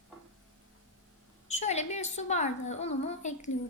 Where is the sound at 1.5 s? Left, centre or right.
Centre.